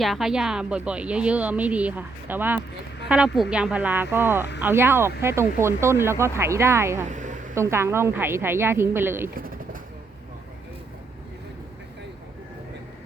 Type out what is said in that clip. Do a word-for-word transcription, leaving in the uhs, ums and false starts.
ยาฆ่าหญ้าบ่อยๆ เยอะๆไม่ดีค่ะ แต่ว่าถ้าเราปลูกยางพาราก็เอาหญ้าออกแค่ตรงโคนต้นแล้วก็ไถได้ค่ะ ตรงกลางร่องไถไถหญ้าทิ้งไปเลย